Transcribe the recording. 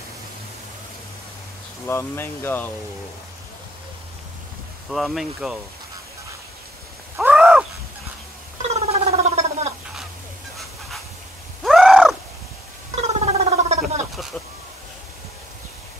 Flamingo. Flamingo.